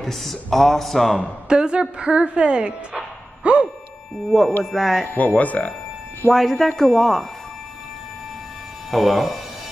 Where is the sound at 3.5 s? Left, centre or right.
Right.